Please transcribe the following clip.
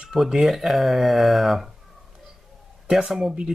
Poder ter essa mobilidade.